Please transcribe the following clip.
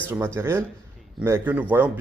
Matériel, mais que nous voyons.